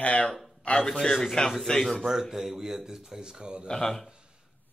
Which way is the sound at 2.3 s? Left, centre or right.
Centre.